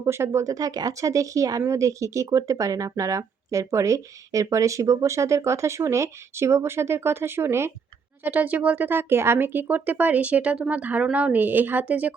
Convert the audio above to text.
শিবপ্রসাদ বলতে থাকে, আচ্ছা দেখি, আমিও দেখি কি করতে পারেন আপনারা। এরপরে এরপরে শিবপ্রসাদের কথা শুনে চ্যাটার্জি বলতে থাকে, আমি কি করতে পারি সেটা তোমার ধারণাও নেই। এই হাতে যে